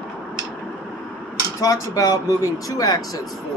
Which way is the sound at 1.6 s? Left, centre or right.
Left.